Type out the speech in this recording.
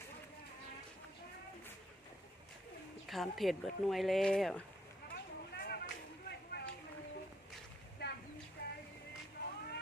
ขามเทศเบิดหน่วยแล้ว